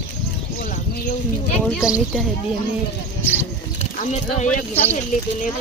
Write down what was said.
Polka લીધા હે બે મેં. અમે તો એક સફેદ લીધું ને એક.